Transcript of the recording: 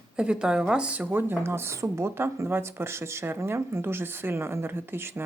Вітаю вас! Сьогодні у нас субота, 21 червня, дуже сильно енергетична.